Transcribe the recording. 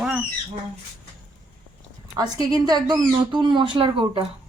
হ্যাঁ, আজকে কিন্তু একদম নতুন মশলার কৌটা।